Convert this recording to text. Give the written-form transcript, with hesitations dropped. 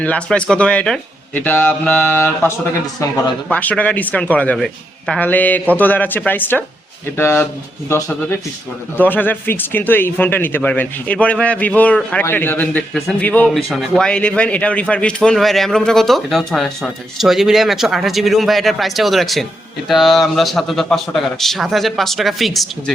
Last price কত ভাই এটার? এটা আপনার 500 টাকা ডিসকাউন্ট করা যাবে। 500 টাকা ডিসকাউন্ট করা যাবে। তাহলে কত দাঁড়াচ্ছে প্রাইসটা? এটা 10,000-এ ফিক্স করে দেওয়া। 10,000 ফিক্স কিন্তু এই ফোনটা নিতে পারবেন। এরপরে ভাইয়া ভিভোর আরেকটা। 11 দেখতেছেন। ভিভো Y11, এটাও রিফারবিশড ফোন। ভাই, র্যাম রোমটা কত? এটাও 6 128। 6 GB RAM, 128 GB ROM. ভাই, এটার প্রাইসটা কত রাখছেন? এটা আমরা 7500 টাকা রাখছি। 7500 টাকা ফিক্সড। জি।